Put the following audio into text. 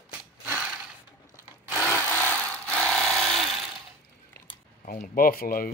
On the Buffalo,